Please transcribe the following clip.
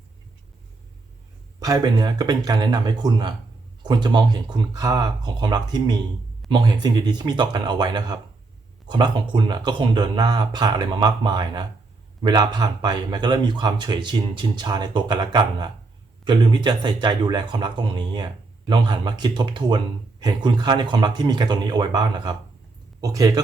ไพ่ใบนี้ก็เป็นการแนะนำให้คุณนะควรจะมองเห็นคุณค่าของความรักที่มี มองเห็นสิ่งดีๆที่มีต่อกันเอาไว้นะครับ ความรักของคุณนะก็คงเดินหน้าผ่านอะไรมามากมายนะ เวลาผ่านไปมันก็เริ่มมีความเฉยชินชินชาในตัวกันและกันนะ อย่าลืมที่จะใส่ใจดูแลความรักตรงนี้อะลองหันมาคิดทบทวน เห็นคุณค่าในความรักที่มีกันตรงนี้เอาไว้บ้างนะครับ โอเคก็